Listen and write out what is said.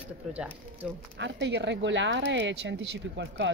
Progetto. Arte irregolare, ci anticipi qualcosa?